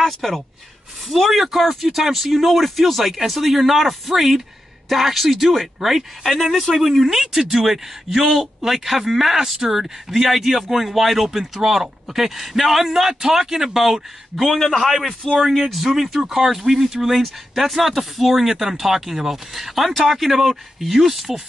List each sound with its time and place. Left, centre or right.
0.0 s speech: centre
1.3 s speech: centre
7.1 s speech: centre